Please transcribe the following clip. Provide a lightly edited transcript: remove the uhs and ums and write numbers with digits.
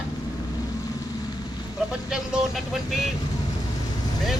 ప్రపంచంలో ఉన్నటువంటి.